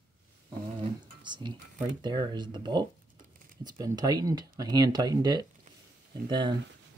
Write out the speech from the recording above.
See, right there is the bolt. It's been tightened. I hand tightened it, and then